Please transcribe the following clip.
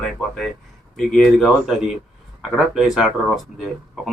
అయిపోతాయి. మీకు ఏది కావాలో అది అక్కడ ప్లేస్ ఆర్డర్ వస్తుంది. ఒక.